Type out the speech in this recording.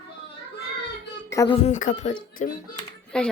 Kapımı kapattım. Arkadaşlar.